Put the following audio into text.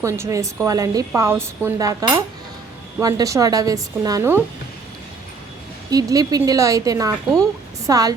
కొంచెం వేసుకోవాలండి. పావు స్పూన్ దాకా వంట సోడా వేసుకున్నాను. ఇడ్లీ పిండిలో అయితే నాకు సాల్ట్.